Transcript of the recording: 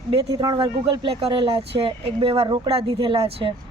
2થી 3 વાર Google play કરેલા છે, એક બે વાર રોકડા દીધેલા છે.